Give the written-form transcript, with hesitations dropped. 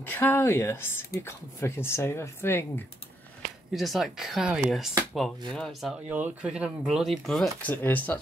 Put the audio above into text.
Carius? You can't freaking save a thing. You're just like Carius. Well, you know, it's like your Twickenham bloody Brexit is. That's